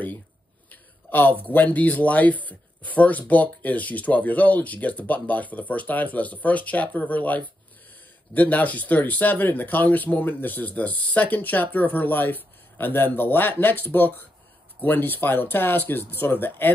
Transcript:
Of Gwendy's life. First book is she's 12 years old and she gets the button box for the first time. So that's the first chapter of her life. Then now she's 37 in the Congress moment. This is the second chapter of her life. And then the next book, Gwendy's Final Task, is sort of the